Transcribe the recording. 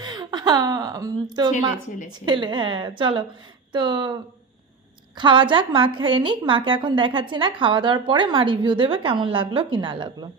তো ছেলে, ছেলে, ছেলে, হ্যাঁ চলো তো খাওয়া যাক, মা খেয়ে নিক, মাকে এখন দেখাচ্ছি না, খাওয়া দাওয়ার পরে মা রিভিউ দেবে কেমন লাগলো কি না লাগলো।